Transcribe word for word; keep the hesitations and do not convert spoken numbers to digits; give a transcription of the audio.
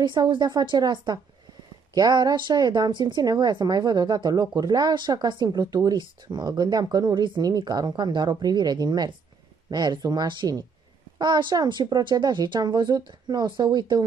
Vrei să auzi de afacerea asta? Chiar așa e, dar am simțit nevoia să mai văd odată locurile, așa ca simplu turist. Mă gândeam că nu risc nimic, aruncam doar o privire din mers. Mersul mașinii. Așa am și procedat și ce-am văzut, nu o să uit în